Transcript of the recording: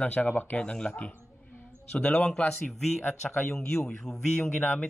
Lang siya, kabakyard, ang laki. So dalawang klase, V at saka yung U. Yung V yung ginamit.